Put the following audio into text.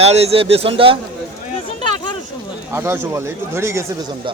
আর এই যে বেসনটা? 1800 বলে, একটু ধরে গেছে বেসনটা।